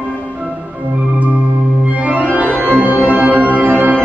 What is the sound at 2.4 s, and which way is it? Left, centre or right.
Music, right.